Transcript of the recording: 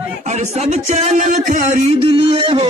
अरे सब चैनल खरीद लिए हो।